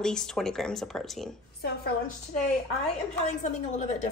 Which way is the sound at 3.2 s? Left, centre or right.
Left.